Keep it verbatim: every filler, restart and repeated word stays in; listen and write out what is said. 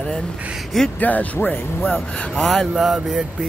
And it does ring. Well, I love it.